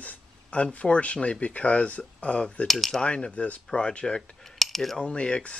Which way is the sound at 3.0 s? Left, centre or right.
Centre.